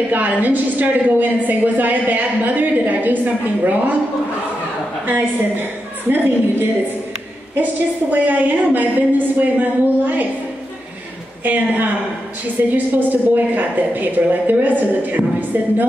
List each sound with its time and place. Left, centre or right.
0.1 s a woman's voice: right
5.0 s a woman's voice: right
8.1 s a woman's voice: right
11.4 s a woman's voice: right